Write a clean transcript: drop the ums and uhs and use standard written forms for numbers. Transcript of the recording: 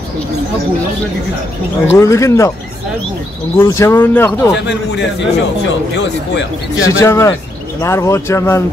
نقولوا اللي قلنا، نقولوا الثمن ناخذوه. ثمن مناسب. شوف شوف يوسف خويا، شي ثمن نعرفوا الثمن.